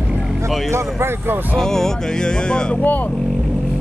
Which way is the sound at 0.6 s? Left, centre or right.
Right.